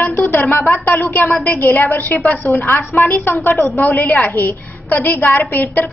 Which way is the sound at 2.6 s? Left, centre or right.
Left.